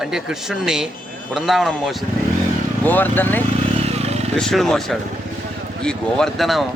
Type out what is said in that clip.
అంటే కృష్ణుణ్ణి బృందావనం మోసింది, గోవర్ధన్ని కృష్ణుడు మోసాడు. ఈ గోవర్ధనం.